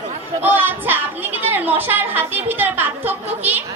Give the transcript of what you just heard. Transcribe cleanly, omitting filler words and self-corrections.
ও আচ্ছা, আপনি কি জানেন মশা আর হাতির ভিতরে পার্থক্য কি?